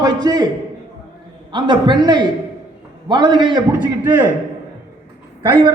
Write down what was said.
வச்சு அந்த பெண்ணை வலது கையை பிடிச்சிக்கிட்டு.